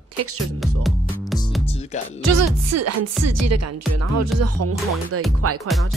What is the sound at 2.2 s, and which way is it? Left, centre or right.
Music, right.